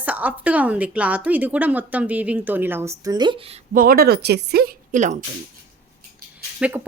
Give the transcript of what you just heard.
సాఫ్ట్గా ఉంది క్లాత్. ఇది కూడా మొత్తం వీవింగ్తో ఇలా వస్తుంది. బార్డర్ వచ్చేసి ఇలా ఉంటుంది మీకు.